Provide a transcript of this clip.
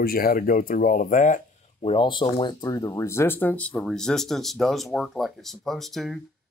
You how to go through all of that. We also went through the resistance. The resistance does work like it's supposed to.